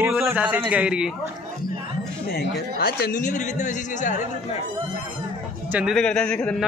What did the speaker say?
बोला मैसेज क्या करेगी? आज चंदू नहीं, फिर कितने मैसेज कैसे आ रहे ग्रुप में? चंदू तो करता है खतरनाक।